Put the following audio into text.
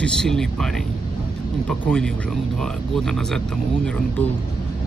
Сильный парень. Он покойный уже, он 2 года назад там умер. Он был.